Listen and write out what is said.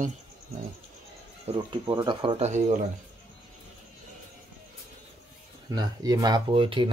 ନାଇଁ, ରୁଟି ପରଟା ଫରଟା ହେଇଗଲାଣି ନା। ଇଏ ମା ପୁଅ ଏଠି।